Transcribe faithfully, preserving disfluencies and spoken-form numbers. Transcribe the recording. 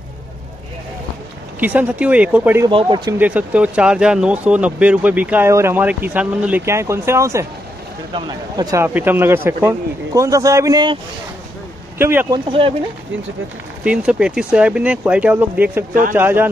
किसान साथियों, एक और पड़ी का भाव पर्ची में देख सकते हो, चार हजार नौ सौ नब्बे रुपये बिका है। और हमारे किसान बंधु लेके आए कौन से गाँव से? अच्छा, प्रीतम नगर से। कौन कौन सा सोयाबीन है? क्या भैया, कौन सा सोयाबीन है? तीन सौ पैंतीस। तीन सौ पैंतीस सोयाबीन है। क्वालिटी आप लोग देख सकते हो, चार हजार।